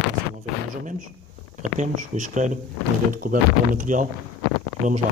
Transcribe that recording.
Vocês vão ver mais ou menos. Cá temos o isqueiro, o dedo coberto pelo material. Vamos lá.